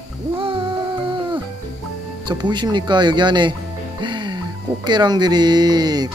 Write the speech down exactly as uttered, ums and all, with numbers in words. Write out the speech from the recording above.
우와, 저 보이십니까? 여기 안에 꽃게랑들이.